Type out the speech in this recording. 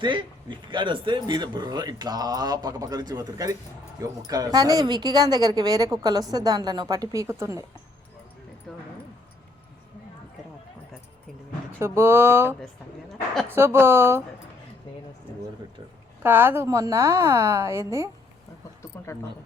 విక్కిగాడు వస్తే మీద బుర్ర ఇట్లా పక్క పక్క నుంచి పోతారు. కానీ ఒక్క కానీ విక్కీగాని దగ్గరికి వేరే కుక్కలు వస్తే దాంట్లో నువ్వు పట్టి పీకుతుండే. పెద్దోడు దగ్గర పట్టుకుంటారు, తిండి పెట్టి. సుబ్బు. తెస్తాను కదా. సుబ్బు. నేను వస్తాను. ఎవరు పెట్టారు? కాదు, మొన్న ఏంది? మొత్తుకుంటాడు పాపం.